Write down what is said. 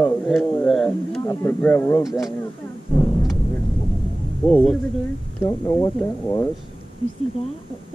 Oh, heck with that. I put a gravel road down here. Whoa, what? Over there? Don't know what that was. You see that?